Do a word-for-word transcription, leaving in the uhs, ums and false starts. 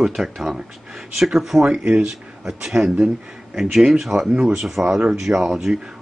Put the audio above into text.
With tectonics. Siccar Point is a tendon, and James Hutton, who was the father of geology,